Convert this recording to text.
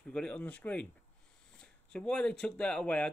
We've got it on the screen. So why they took that away, I